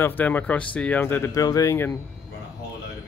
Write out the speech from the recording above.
Of them across the under the building and run a whole load of